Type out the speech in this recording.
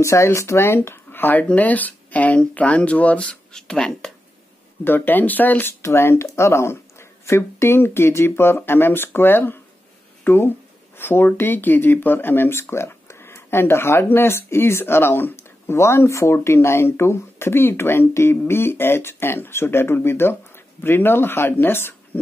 Tensile strength, hardness and transverse strength. The tensile strength around 15 kg per mm square to 40 kg per mm square, and the hardness is around 149 to 320 BHN. So that will be the Brinell hardness.